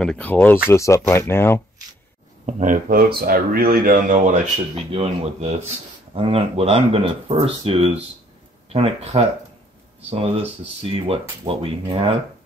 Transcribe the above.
I'm going to close this up right now. All right, folks, I really don't know what I should be doing with this. What I'm going to first do is kind of cut some of this to see what we have.